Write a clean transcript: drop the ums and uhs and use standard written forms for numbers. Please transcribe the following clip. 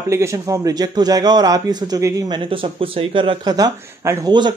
Application form reject हो जाएगा और आप ये सोचोगे कि मैंने तो सब कुछ सही कर रखा था एंड हो सकता।